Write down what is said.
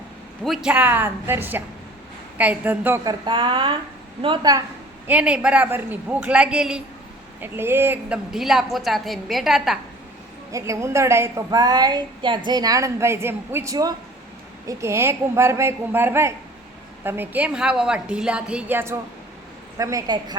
ભૂખ્યા ને તરસ્યા, કાંઈ ધંધો કરતા નહોતા. એને બરાબરની ભૂખ લાગેલી, એટલે એકદમ ઢીલા પોચા થઈને બેઠા હતા. એટલે ઉંદરડાએ તો ભાઈ ત્યાં જઈને આનંદભાઈ જેમ પૂછ્યું, એ કે હે કુંભારભાઈ, કુંભારભાઈ, તમે કેમ હાવ આવા ઢીલા થઈ ગયા છો? તમે કાંઈ